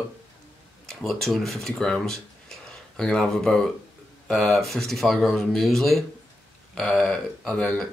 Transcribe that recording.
About 250 grams. I'm gonna have about 55 grams of muesli, and then